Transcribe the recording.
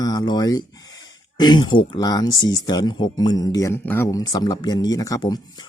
506,460,000 เหรียญนะครับผมสำหรับเหรียญนี้นะครับผม